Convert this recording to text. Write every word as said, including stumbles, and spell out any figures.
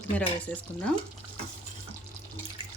కొత్తిమీర వేసేసుకుందాం.